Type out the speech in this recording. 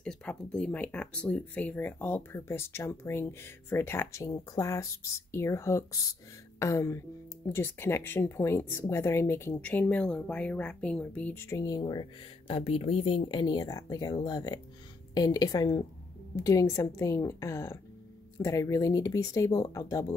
Is probably my absolute favorite all-purpose jump ring for attaching clasps, ear hooks, just connection points, whether I'm making chainmail or wire wrapping or bead stringing or bead weaving, any of that. Like, I love it. And if I'm doing something that I really need to be stable, I'll double